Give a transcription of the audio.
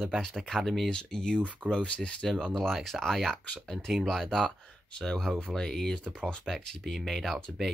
The best academies, youth growth system on the likes of Ajax and teams like that. So hopefully he is the prospect he's being made out to be.